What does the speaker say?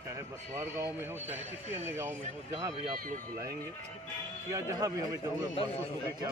चाहे बसवार गांव में हो, चाहे किसी अन्य गांव में हो, जहां भी आप लोग बुलाएंगे या जहां भी हमें ज़रूरत महसूस होगी कि।